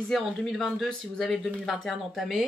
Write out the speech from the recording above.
En 2022, si vous avez le 2021 d'entamé.